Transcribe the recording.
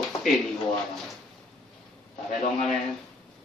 8年外啦，大家拢按呢。